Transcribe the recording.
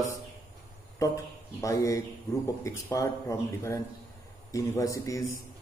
Taught by a group of experts from different universities.